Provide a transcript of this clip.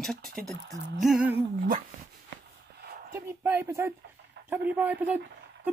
75%, 75%.